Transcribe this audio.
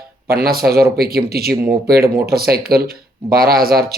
50,000 रुपये किमतीची moped motorcycle, 12,000.